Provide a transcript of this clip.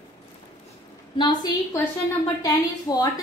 Now see, question number 10 is what?